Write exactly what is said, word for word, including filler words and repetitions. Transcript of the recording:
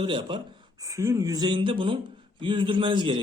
Yapar. Suyun yüzeyinde bunu yüzdürmeniz gerekiyor.